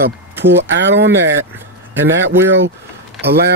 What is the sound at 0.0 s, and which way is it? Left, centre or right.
Speech, right.